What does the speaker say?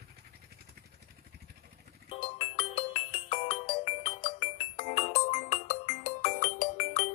(no speech)